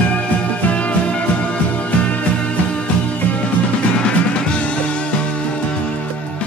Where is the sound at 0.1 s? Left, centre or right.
Left.